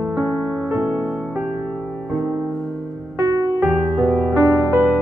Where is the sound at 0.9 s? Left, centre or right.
Centre.